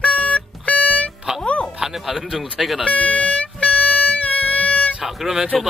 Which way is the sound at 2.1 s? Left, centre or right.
Centre.